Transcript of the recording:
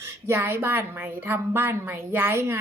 ย้ายบ้านใหม่ทำบ้านใหม่ย้ายงาน